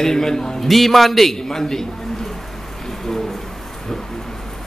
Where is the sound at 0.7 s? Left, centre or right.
Centre.